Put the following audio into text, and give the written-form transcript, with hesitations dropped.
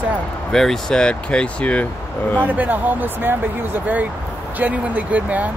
Sad. Very sad case here. He might have been a homeless man, but he was a very genuinely good man.